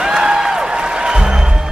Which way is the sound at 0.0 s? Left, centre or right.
Right.